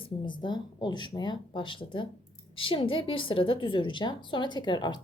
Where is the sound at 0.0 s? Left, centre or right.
Centre.